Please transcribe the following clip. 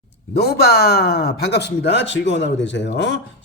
노바 반갑습니다. 즐거운 하루 되세요.